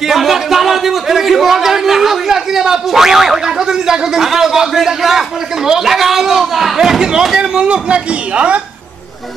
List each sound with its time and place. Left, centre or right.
0.1 s a man's voice: centre
7.6 s a man's voice: right